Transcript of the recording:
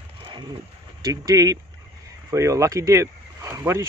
Dig deep for your lucky dip. What is